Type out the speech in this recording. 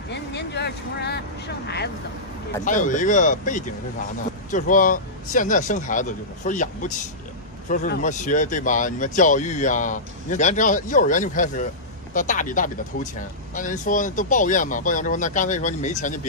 您觉得穷人生孩子怎么？还有一个背景是啥呢？就是说现在生孩子就是说养不起，说是什么学对吧？你们教育啊，你连这样幼儿园就开始到大笔大笔的投钱，那人说都抱怨嘛，抱怨之后那干脆说你没钱就别。